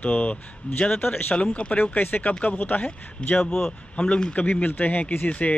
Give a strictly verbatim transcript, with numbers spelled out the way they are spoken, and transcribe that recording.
तो ज़्यादातर शलोम का प्रयोग कैसे कब कब होता है? जब हम लोग कभी मिलते हैं किसी से।